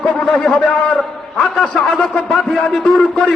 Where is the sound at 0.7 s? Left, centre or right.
Left.